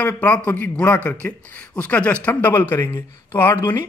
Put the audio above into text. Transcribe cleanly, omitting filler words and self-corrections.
हमें प्राप्त होगी गुणा करके, उसका जस्ट हम डबल करेंगे तो 8 दूनी।